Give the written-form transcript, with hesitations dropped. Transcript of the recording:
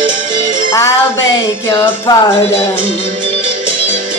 I'll beg your pardon.